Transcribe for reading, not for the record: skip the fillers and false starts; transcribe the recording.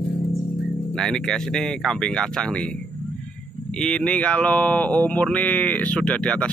Nah ini guys, ini kambing kacang nih. Ini kalau umur nih sudah di atas.